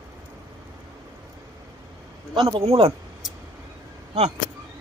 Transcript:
Paano pag umulan? Ha?